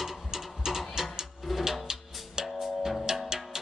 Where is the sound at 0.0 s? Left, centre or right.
Centre.